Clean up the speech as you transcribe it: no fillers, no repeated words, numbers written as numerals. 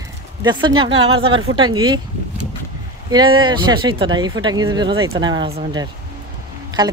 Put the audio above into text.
দেখছইন নি আপনারা আমার জামাইর ফুটাঙ্গি? ইটা শেষ অইতো না, ই ফুটাঙ্গি জীবনে যাইতো না আমার হাজবেন্ডের। খালি।